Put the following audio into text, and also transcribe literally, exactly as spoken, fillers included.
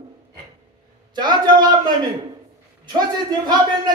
चा जवाब मामी छोची दिफा बेन।